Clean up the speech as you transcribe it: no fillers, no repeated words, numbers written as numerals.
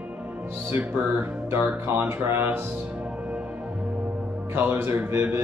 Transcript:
Super dark contrast. Colors are vivid.